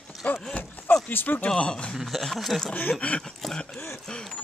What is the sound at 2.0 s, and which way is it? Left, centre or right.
Speech, centre.